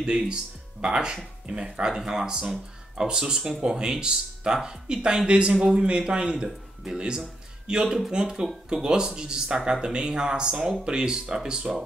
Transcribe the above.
Liquidez baixa em mercado em relação aos seus concorrentes, tá? E está em desenvolvimento ainda, beleza? E outro ponto que eu gosto de destacar também em relação ao preço, tá, pessoal?